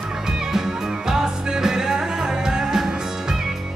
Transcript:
Paz te verás.